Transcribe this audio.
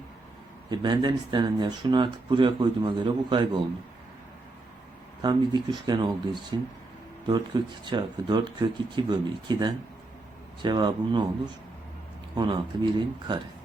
Benden istenen yer şunu artık buraya koyduğuma göre bu kayboldu. Tam bir dik üçgen olduğu için 4 kök 2 çarpı 4 kök 2 bölü 2'den cevabım ne olur? 16 birim kare.